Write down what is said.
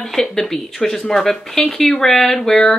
Hit the Beach, which is more of a pinky red, where